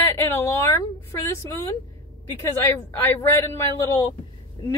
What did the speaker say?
An alarm for this moon because I read in my little